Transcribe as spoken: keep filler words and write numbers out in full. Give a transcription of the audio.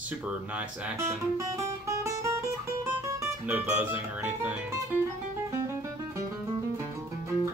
Super nice action. No buzzing or anything.